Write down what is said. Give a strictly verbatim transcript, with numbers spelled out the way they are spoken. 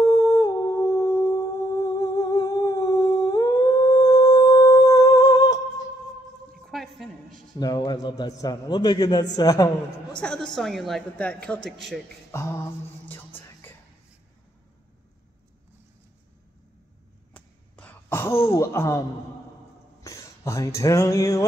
You're quite finished. No, I love that sound. I love making that sound. What's that other song you like with that Celtic chick? Um, Celtic. Oh, um, I tell you.